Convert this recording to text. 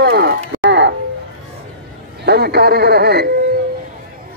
ٻئي ڪاريگر آهن.